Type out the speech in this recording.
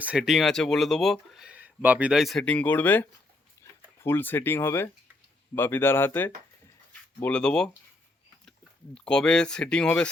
Setting আছে বলে দেবো, বাপিদাই সেটিং করবে, ফুল সেটিং হবে বাপিদার হাতে, বলে দেবো কবে সেটিং হবে।